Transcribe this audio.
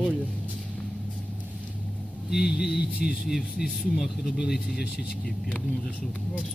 І ці ж, і в Сумах робили ці ящички. Я думав, що.